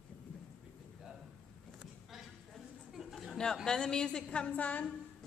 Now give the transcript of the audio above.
No, then the music comes on.